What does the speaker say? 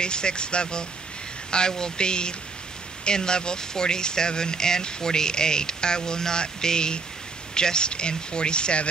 46 level. I will be in level 47 and 48. I will not be just in 47.